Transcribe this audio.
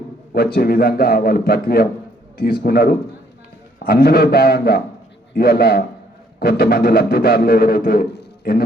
వచ్చే విధంగా వాళ్ళు ప్రక్రియ తీసుకున్నారు. అందులో భాగంగా ఇవాళ కొంతమంది లబ్ధిదారులు ఎవరైతే